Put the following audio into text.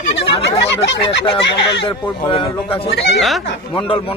শান্ত মণ্ডল, সে একটা মণ্ডলদের লোক আছে। হ্যাঁ? মণ্ডল।